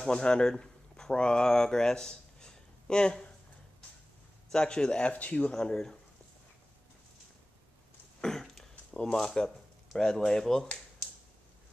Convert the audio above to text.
F100 Progress. Yeah, it's actually the F200. Little mock-up red label.